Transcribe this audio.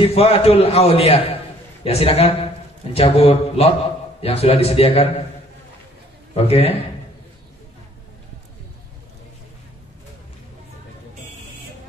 Sifatul Aulia. Ya, silakan mencabut lot yang sudah disediakan. Oke.